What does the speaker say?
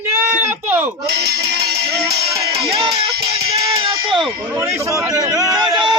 ન્યાય આપો, ન્યાય આપો, ન્યાય આપો.